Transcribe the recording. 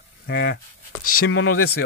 ね、新物ですよ。